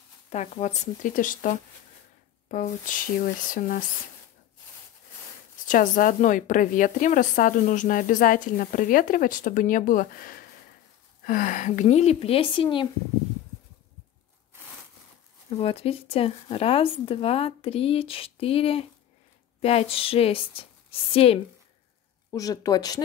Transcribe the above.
Так, вот, смотрите, что получилось у нас. Сейчас заодно и проветрим. Рассаду нужно обязательно проветривать, чтобы не было гнили, плесени. Вот, видите? Раз, два, три, четыре, пять, шесть, семь. Уже точно.